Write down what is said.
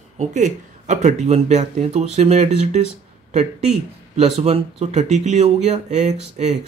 Okay, अब 31 पे आते हैं, तो same as it is 30 plus 1, तो 30 के लिए हो गया एक्स एक्स।